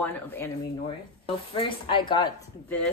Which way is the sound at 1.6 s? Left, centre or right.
Centre.